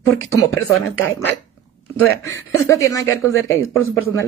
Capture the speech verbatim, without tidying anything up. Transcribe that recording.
Porque como personas caen mal. O sea, eso no tiene nada que ver con ser gay, es por su personalidad.